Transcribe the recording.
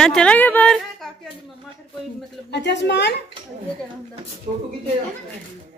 चला गया बाहर। अच्छा सामान।